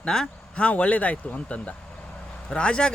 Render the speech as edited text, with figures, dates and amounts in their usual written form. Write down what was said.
ಹಾಂ, ಒಳ್ಳೇದಾಯ್ತು ಅಂತಂದ ರಾಜ.